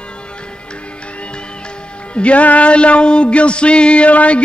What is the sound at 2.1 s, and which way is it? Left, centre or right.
Music, left.